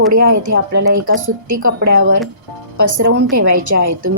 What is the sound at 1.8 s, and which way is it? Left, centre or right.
Speech, centre.